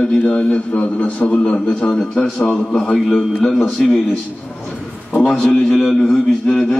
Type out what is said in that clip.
Aile efradına sabırlar, metanetler, sağlıklı, hayırlı ömürler nasip eylesin. Allah Celle Celaluhu bizlere de